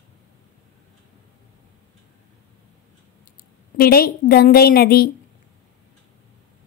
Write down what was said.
விடை கங்கை நதி.